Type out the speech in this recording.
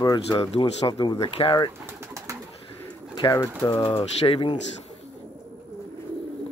Birds are doing something with the carrot shavings.